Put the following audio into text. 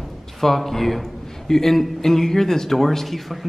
Fuck you. And you hear those doors keep fucking